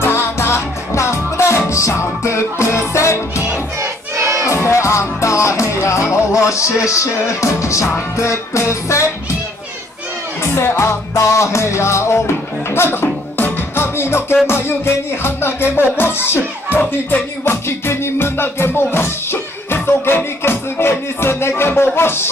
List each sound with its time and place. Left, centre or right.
0.0 s music: left
3.8 s crowd: right
4.5 s music: left
10.4 s music: left
17.5 s music: left